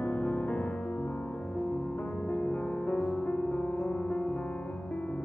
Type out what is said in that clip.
(no speech)